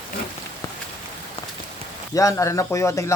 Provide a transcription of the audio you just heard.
Yan, ari na po yung ating